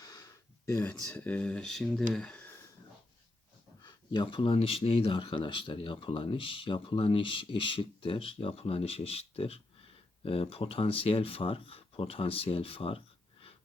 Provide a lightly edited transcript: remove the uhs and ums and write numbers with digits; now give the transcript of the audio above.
Evet, şimdi yapılan iş neydi arkadaşlar? Yapılan iş. Yapılan iş eşittir. Yapılan iş eşittir. Potansiyel fark. Potansiyel fark.